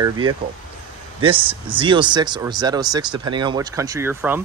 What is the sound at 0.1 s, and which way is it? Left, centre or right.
Speech, right.